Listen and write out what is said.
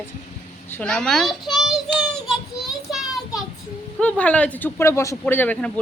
সোনামা খুব ভালো হয়েছে, চুপ করে বসো, পড়ে যাবে এখানে।